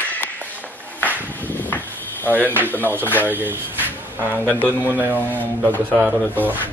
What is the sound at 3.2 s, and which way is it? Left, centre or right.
A man's voice, right.